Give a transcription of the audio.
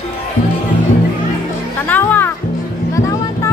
Tanawa. Tanawa.